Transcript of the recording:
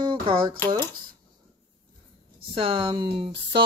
Garlic cloves, some salt.